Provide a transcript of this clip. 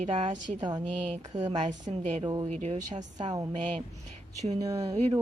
하시더니 그 말씀대로 이루셨사오매 주는.